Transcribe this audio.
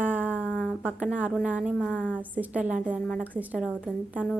పక్కన అరుణ అని మా సిస్టర్ లాంటిది అనమాట, నాకు సిస్టర్ అవుతుంది. తను.